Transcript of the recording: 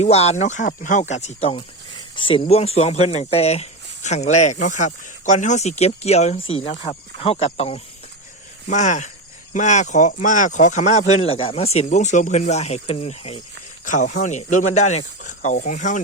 หว่านเนาะครับเฮากะสิต้อง เซ่นบวงสรวงเพิ่นตั้งแต่ครั้งแรกเนาะครับ ก่อนเฮาสิเก็บเกี่ยวจั่งซี้นะครับเฮากะต้อง มาขอขมาเพิ่นแล้วก็มาเซ่นบวงสรวงเพิ่นว่าให้เพิ่นให้ข้าวเฮานี่ดลบันดาลให้ข้าวของเฮา